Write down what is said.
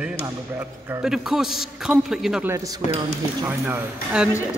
And I'm about to go. But of course, you're not allowed to swear on here, John. I know.